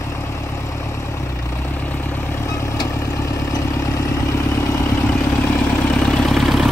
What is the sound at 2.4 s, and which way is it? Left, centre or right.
Vehicle, left.